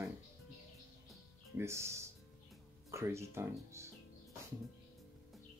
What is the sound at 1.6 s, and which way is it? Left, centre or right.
Speech, centre.